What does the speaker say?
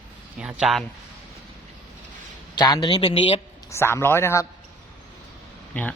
นี่ฮะจานตัวนี้เป็น DF 300นะครับ เนี่ยฮะ